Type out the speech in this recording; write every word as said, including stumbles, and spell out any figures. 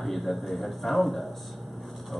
That they had found us.